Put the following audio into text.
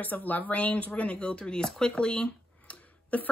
Of Love range. We're going to go through these quickly. The